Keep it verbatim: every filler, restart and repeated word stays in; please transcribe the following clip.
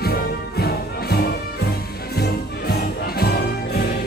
(no speech)